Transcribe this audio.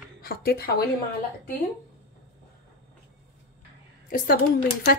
حطيت حوالي معلقتين. الصابون بيفتح.